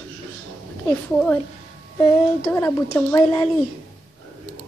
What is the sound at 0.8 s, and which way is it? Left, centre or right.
Speech, centre.